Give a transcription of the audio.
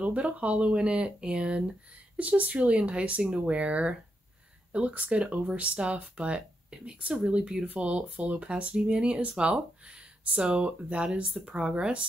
Little bit of hollow in it, and it's just really enticing to wear. It looks good over stuff, but it makes a really beautiful full opacity mani as well. So that is the progress.